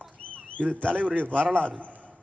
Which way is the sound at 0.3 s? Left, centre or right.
Left.